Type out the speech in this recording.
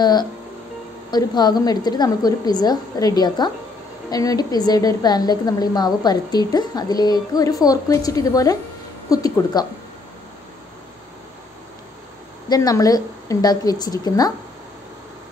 ഒരു ഭാഗം എടുത്തിട്ട് നമുക്കൊരു പിസ്സ റെഡിയാക്കാം. അതിനുവേണ്ടി പിസ്സയുടെ ഒരു പാനിലേക്ക് നമ്മൾ ഈ മാവ് പരത്തിയിട്ട് അതിലേക്ക് ഒരു ഫോർക്ക് വെച്ചിട്ട് ഇതുപോലെ കുത്തി കൊടുക്കാം. Then നമ്മൾ ഉണ്ടാക്കി വെച്ചിരിക്കുന്ന